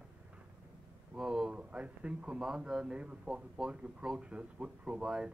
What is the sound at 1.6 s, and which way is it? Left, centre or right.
Speech, right.